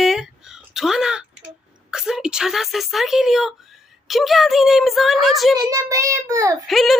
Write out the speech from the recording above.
Tuana, kızım içeriden sesler geliyor. Kim geldi yine evimize anneciğim? Hello. Hello.